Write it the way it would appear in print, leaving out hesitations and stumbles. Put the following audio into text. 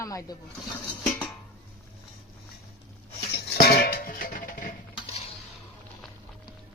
নামাই দেবো।